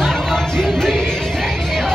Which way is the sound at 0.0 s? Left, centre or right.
Centre.